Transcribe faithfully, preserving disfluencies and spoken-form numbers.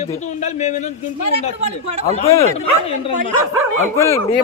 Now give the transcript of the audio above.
చెప్తూ ఉండాలి, మేము వినుకుంటూ ఉండాల్సిందే. అంకుల్. వినరన్నమాట. అంకుల్, మీ.